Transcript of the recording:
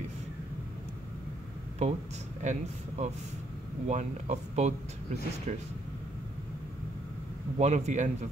Both ends of one of both resistors, one of the ends of